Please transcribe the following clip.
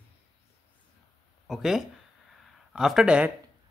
Okay, after that,